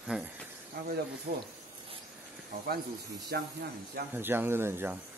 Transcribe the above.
发挥的不错，烤番薯很香，现在很香，很香，真的很香。